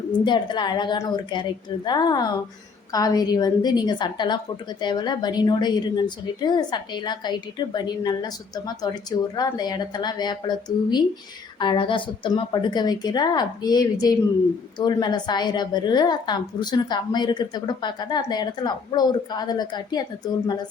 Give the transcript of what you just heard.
இந்த இடத்துல அழகான ஒரு கேரக்டர் தான் காவேரி வந்து நீங்கள் சட்டைலாம் போட்டுக்க தேவையில்ல, பனியனோடு இருங்கன்னு சொல்லிட்டு சட்டையெல்லாம் கழட்டிட்டு பனியன் நல்லா சுத்தமாக தொடச்சி விட்றா. அந்த இடத்தெல்லாம் வேப்பிலை தூவி அழகாக சுத்தமாக படுக்க வைக்கிறா. அப்படியே விஜய் தோள் மேலே சாயிரா பாரு. தான் புருஷனுக்கு அம்மா இருக்கிறத கூட பார்க்காத அந்த இடத்துல அவ்வளோ ஒரு காதலை காட்டி அந்த தோள் மேலே.